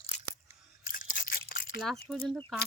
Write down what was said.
Last পর্যন্ত।